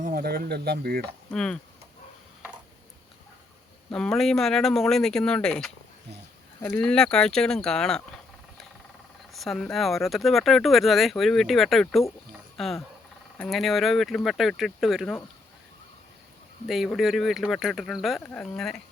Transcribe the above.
മലകളിലെല്ലാം വീടാണ്. നമ്മൾ ഈ മലയുടെ മുകളിൽ നിൽക്കുന്നോണ്ടേ എല്ലാ കാഴ്ചകളും കാണാം. ഓരോരുത്തർക്ക് വെട്ടം ഇട്ട് വരുന്നു. അതെ, ഒരു വീട്ടിൽ വെട്ടം ഇട്ടു. അങ്ങനെ ഓരോ വീട്ടിലും വെട്ടം ഇട്ടിട്ട് വരുന്നു. ദേ ഇവിടെ ഒരു വീട്ടിൽ വെട്ടം ഇട്ടിട്ടുണ്ട്. അങ്ങനെ.